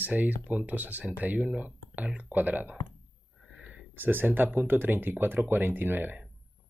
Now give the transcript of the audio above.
6.61 al cuadrado. 60.3449.